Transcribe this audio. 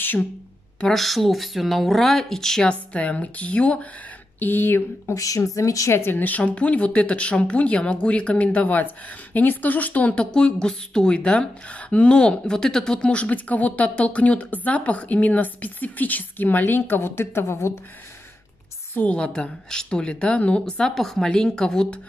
Общем, прошло все на ура, и частое мытье, и, в общем, замечательный шампунь. Вот этот шампунь я могу рекомендовать. Я не скажу, что он такой густой, да, но вот этот вот, может быть, кого-то оттолкнет запах именно специфический, маленько вот этого вот солода, что ли, да, но запах маленько вот.